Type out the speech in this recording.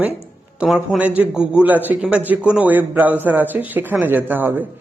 তোমার ফোনে যে গুগল আছে কিংবা যে কোনো ওয়েব ব্রাউজার আছে সেখানে যেতে হবে।